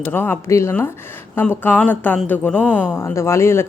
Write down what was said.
அப்படி இல்லைன்னா நம்ம காணை தந்து கூட அந்த வளையலை.